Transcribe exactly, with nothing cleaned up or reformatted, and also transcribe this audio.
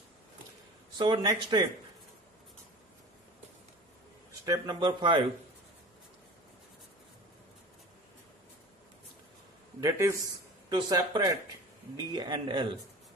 So next step, step number five, that is to separate D and L.